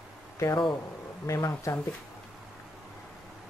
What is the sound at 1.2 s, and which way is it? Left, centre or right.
Speech, left.